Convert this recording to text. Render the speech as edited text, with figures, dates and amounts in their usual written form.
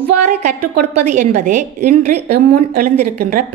எவ்வாறு கற்றுக் கொடுப்பது என்பதே இன்று எம்முன் எழுந்திருக்கின்ற.